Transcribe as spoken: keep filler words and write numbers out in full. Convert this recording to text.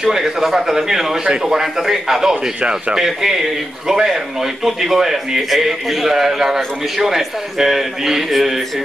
Che è stata fatta dal millenovecentoquarantatré ad oggi, Sì, ciao, ciao. Perché il governo e tutti i governi e il, la, la commissione eh, di eh,